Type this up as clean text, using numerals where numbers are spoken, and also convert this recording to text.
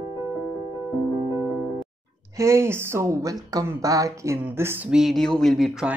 Hey, so welcome back. In this video, we'll be trying